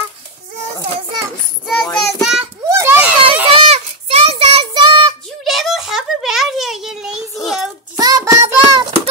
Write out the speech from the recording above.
You never help around here, you lazy old. Ba ba ba.